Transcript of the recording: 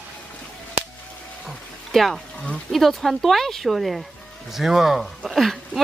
屌，你都穿短袖的。不行嘛。没。